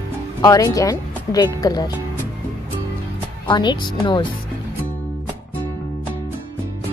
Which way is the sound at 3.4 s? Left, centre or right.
Centre.